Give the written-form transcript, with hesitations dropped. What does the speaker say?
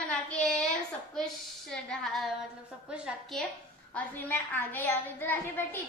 बना के सब कुछ, मतलब सब कुछ रख के और फिर मैं आ गई और इधर आके बैठी।